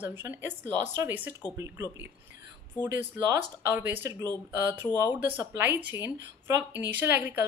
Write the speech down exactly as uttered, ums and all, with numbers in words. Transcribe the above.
Consumption is lost or wasted globally. Food is lost or wasted globe, uh, throughout the supply chain from initial agriculture.